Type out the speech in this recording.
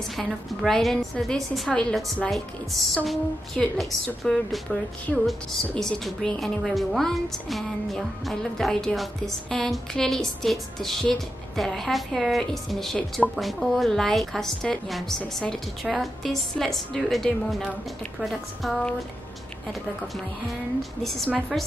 It's kind of brightened. So this is how it looks like. It's so cute, like super duper cute. So easy to bring anywhere we want. And yeah, I love the idea of this. And clearly it states the shade that I have here is in the shade 2.0 light custard. Yeah, I'm so excited to try out this. Let's do a demo now. Let the products out at the back of my hand. This is my first